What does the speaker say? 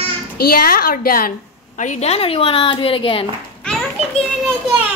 Yeah, or done? Are you done or you wanna do it again? I want to do it again.